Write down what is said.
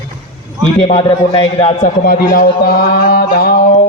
इथे मात्र पुन्हा एकदा चकमा दिला होता. धाव.